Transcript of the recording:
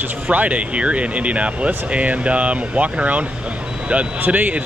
It's Friday here in Indianapolis, and walking around. Today is